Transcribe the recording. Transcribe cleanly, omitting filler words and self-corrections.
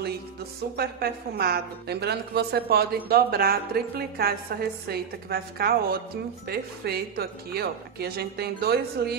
Líquido super perfumado. Lembrando que você pode dobrar, triplicar essa receita que vai ficar ótimo, perfeito aqui, ó. Aqui a gente tem 2,5